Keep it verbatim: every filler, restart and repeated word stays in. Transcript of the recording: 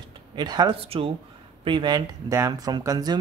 It helps to prevent them from consuming.